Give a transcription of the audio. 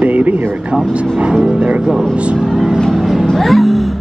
Baby, here it comes. There it goes.